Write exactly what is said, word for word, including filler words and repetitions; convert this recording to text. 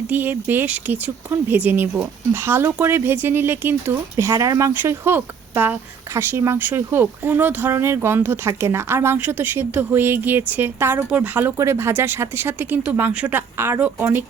দিয়ে বেশ কিছুক্ষণ ভেজে নিব। ভালো করে ভেজে নিলে কিন্তু ভেড়ার মাংসই হোক বা খাসির মাংসই হোক, কোনো ধরনের গন্ধ থাকে না। আর মাংস তো সেদ্ধ হয়ে গিয়েছে, তার উপর ভালো করে ভাজার সাথে সাথে কিন্তু মাংসটা আরও অনেক।